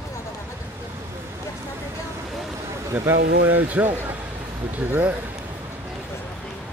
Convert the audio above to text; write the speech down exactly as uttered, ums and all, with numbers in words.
The Bellroy Hotel, which is right.